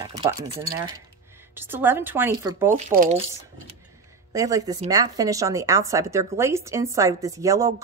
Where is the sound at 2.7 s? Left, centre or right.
Right.